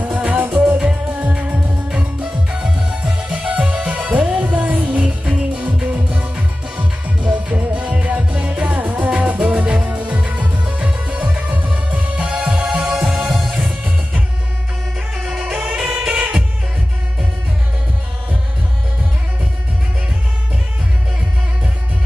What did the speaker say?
Boda. Perban nitindu, enggo serap mela boda.